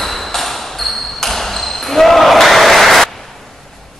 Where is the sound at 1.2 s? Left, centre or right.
Centre.